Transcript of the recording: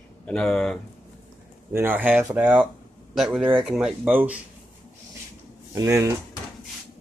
And then I half it out. That way there I can make both. And then